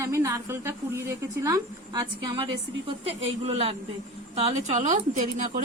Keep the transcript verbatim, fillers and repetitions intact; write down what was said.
আমি নারকেলটা কুড়িয়ে রেখেছিলাম। আজকে আমার রেসিপি করতে এইগুলো লাগবে। তাহলে চলো দেরি না করে।